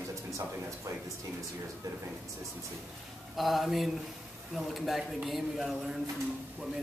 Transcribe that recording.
That's been something that's plagued this team this year, is a bit of inconsistency. I mean, looking back at the game, we got to learn from what made